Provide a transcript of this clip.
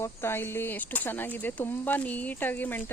ಹೋಗ್ತಾ ಇಲ್ಲಿ ಎಷ್ಟು ಚೆನ್ನಾಗಿದೆ, ತುಂಬಾ ನೀಟಾಗಿ ಮೇಂಟೈನ್.